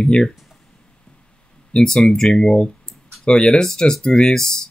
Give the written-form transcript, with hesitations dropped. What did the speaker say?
Here in some dream world. So yeah, let's just do this.